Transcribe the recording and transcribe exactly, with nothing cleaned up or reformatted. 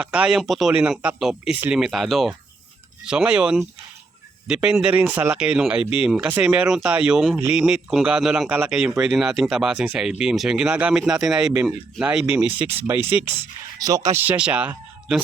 Kayang putulin ng cut-off is limitado. So ngayon, depende rin sa laki ng I-beam kasi meron tayong limit kung gaano lang kalaki yung pwede nating tabasin sa I-beam. So yung ginagamit natin na I-beam, na I-beam is six by six. So kasya siya dun.